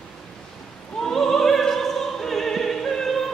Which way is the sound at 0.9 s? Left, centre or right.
Centre.